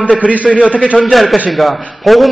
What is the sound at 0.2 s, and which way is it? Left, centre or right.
Speech, right.